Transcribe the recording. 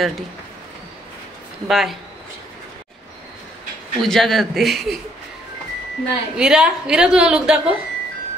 Bye. पूजा करते. नाही. वीरा, वीरा, तुझा लुक दाखव.